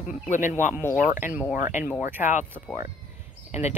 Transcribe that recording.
Women want more and more and more child support. And the